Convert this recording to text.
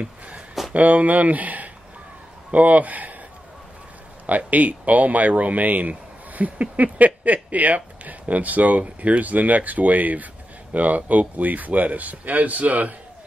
And then, oh, I ate all my romaine. Yep. And so here's the next wave, oak leaf lettuce. As